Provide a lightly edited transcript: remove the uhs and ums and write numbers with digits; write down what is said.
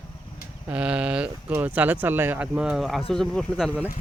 चालत चालला आहे आज मग आसूरचा प्रश्न चालत आला.